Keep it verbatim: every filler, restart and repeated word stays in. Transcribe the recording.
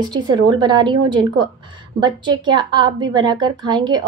Tasty से role बना रही हूँ, जिनको बच्चे क्या आप भी बनाकर खाएंगे।